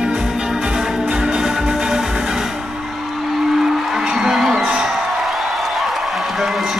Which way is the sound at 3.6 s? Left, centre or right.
Centre.